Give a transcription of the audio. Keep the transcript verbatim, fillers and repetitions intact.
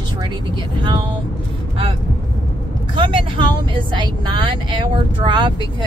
Just ready to get home. Uh, coming home is a nine hour drive because